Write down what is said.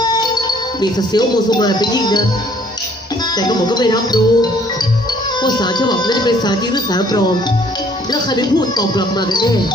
มีศักดิ์ศรีของมังสุมาเป็นยิ่งนะ แต่กระหม่อมก็ไม่รับรู้ ว่าสารฉบับนั้นจะเป็นสารจริงหรือสารปลอม แล้วใครเป็นผู้ตอบกลับมากันแน่